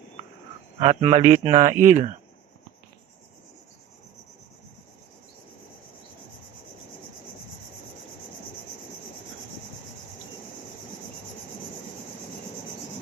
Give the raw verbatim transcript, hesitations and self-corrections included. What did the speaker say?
At maliit na eel.